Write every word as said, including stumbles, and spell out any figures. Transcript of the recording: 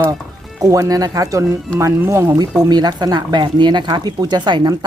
กวนนะคะ จนมันม่วงของพี่ปูมีลักษณะแบบนี้นะคะ พี่ปูจะใส่น้ำตาล